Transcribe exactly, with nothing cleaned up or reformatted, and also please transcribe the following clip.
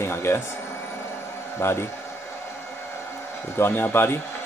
I guess. Buddy. You're gone now, buddy?